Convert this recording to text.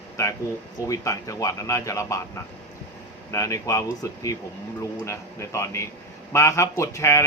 แต่โควิดต่างจังหวัดน่าจะระบาดหนัก นะในความรู้สึกที่ผมรู้นะในตอนนี้มาครับกดแชร์